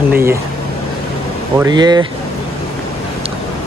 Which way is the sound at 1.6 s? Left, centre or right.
Centre.